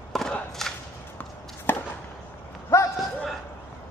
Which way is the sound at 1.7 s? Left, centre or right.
Left.